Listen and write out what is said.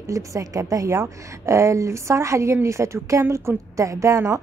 لبسه هكا باهيه. الصراحة الأيام اللي فاتوا كامل كنت تعبانة.